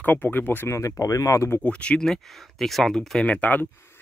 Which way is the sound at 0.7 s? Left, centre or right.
Left.